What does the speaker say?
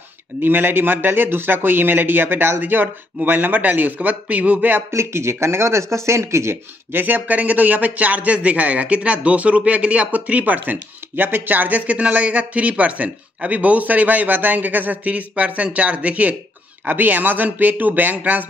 Email ID मत डालिए, दूसरा कोई ईमेल आईडी यहाँ पे डाल दीजिए और मोबाइल नंबर डालिए। उसके बाद प्रीव्यू पे आप क्लिक कीजिए। करने के बाद इसको सेंड कीजिए। जैसे आप करेंगे तो यहाँ पे चार्जेस दिखाएगा कितना, 200 रुपये के लिए आपको 3%। यहाँ पे चार्जेस कितना लगेगा, 3%। अभी बहुत सारे भाई बताएंगे कैसे 3% चार्ज। देखिए अभी अमेजोन पे to bank transfer.